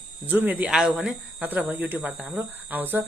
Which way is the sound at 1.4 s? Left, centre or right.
Right.